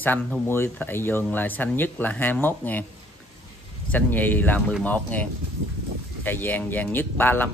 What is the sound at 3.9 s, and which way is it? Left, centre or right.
Speech, centre.